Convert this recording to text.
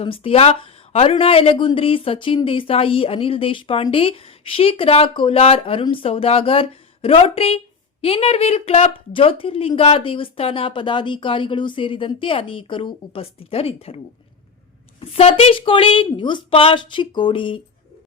ಸಂಸ್ಥೆಯ ಅರುಣ ಯಲಗುಂದ್ರಿ, ಸಚಿನ್ ದೇಸಾಯಿ, ಅನಿಲ್ ದೇಶಪಾಂಡೆ, ಶೇಖರ Kolar, Arun Saudagar, Rotary Inner Wheel club, ಜ್ಯೋತಿರ್ಲಿಂಗ ದೇವಸ್ಥಾನ ಪದಾಧಿಕಾರಿಗಳು ಸೇರಿದಂತೆ ಅನೇಕರು ಉಪಸ್ಥಿತರಿದ್ದರು. ಸತೀಶ್ ಕೋಳಿ, news fast, Chikkodi.